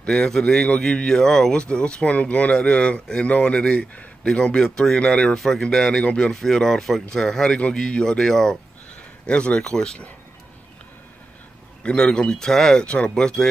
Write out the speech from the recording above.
Then so they ain't gonna give you your all. What's the point of going out there and knowing that they gonna be a 3 and out every fucking down? They gonna be on the field all the fucking time. How they gonna give you all day off? Answer that question. You know they're gonna be tired trying to bust their